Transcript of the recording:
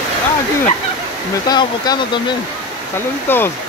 Ah, aquí me están enfocando también. Saluditos.